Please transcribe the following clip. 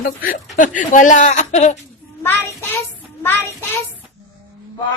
Wala. Marites, Marites.